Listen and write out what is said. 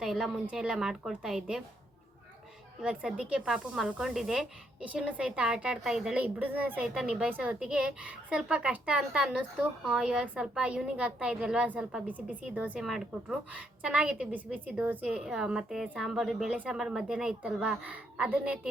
ಇಲ್ಲ, ಮುಂಚೆ ಎಲ್ಲ ಮಾಡ್ಕೊಳ್ತಾ ಇದ್ದೆ. ಇವಾಗ ಸದ್ಯಕ್ಕೆ ಪಾಪು ಮಲ್ಕೊಂಡಿದೆ, ಯಶುನು ಸಹಿತ ಆಟ ಆಡ್ತಾ ಇದ್ದಾಳೆ. ಇಬ್ಬರೂ ಸಹಿತ ನಿಭಾಯಿಸೋ ಹೊತ್ತಿಗೆ ಸ್ವಲ್ಪ ಕಷ್ಟ ಅಂತ ಅನ್ನಿಸ್ತು. ಇವಾಗ ಸ್ವಲ್ಪ ಈವ್ನಿಂಗ್ ಆಗ್ತಾ ಇದೆ ಅಲ್ವಾ, ಸ್ವಲ್ಪ ಬಿಸಿ ಬಿಸಿ ದೋಸೆ ಮಾಡಿಕೊಟ್ರು, ಚೆನ್ನಾಗಿತ್ತು ಬಿಸಿ ಬಿಸಿ ದೋಸೆ ಮತ್ತು ಸಾಂಬಾರು, ಬೇಳೆ ಸಾಂಬಾರು ಮಧ್ಯಾಹ್ನ ಇತ್ತಲ್ವ, ಅದನ್ನೇ.